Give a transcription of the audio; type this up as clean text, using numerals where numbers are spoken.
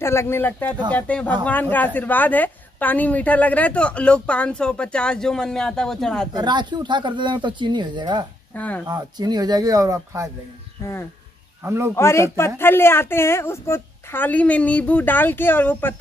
लगने लगता है तो कहते हैं भगवान का आशीर्वाद है, पानी मीठा लग रहा है, तो लोग 550 जो मन में आता है वो चढ़ाते हैं। राखी उठा कर दे देंगे तो चीनी हो जाएगा। हाँ, चीनी हो जाएगी और आप खा लेंगे। हम लोग और एक पत्थर ले आते हैं, उसको थाली में नींबू डाल के और वो पत्थर।